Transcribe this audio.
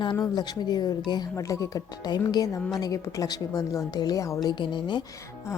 ನಾನು ಲಕ್ಷ್ಮೀ ದೇವರಿಗೆ ಮಡ್ಲಕ್ಕಿ ಕಟ್ಟೋ ಟೈಮ್ಗೆ ನಮ್ಮ ಮನೆಗೆ ಪುಟ್ಟಲಕ್ಷ್ಮಿ ಬಂದಳು ಅಂತೇಳಿ ಅವಳಿಗೇನೆ.